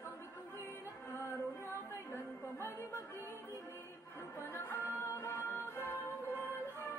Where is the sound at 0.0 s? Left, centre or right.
Left.